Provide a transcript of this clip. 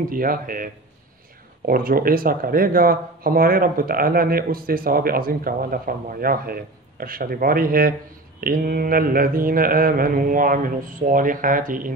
दिया है और जो ऐसा करेगा हमारे रब तआला ने उससे सवाब अज़ीम का वादा फरमाया है। इरशाद बारी है, इन्नल्लज़ीना आमनू व अमिलुस्सालिहाति।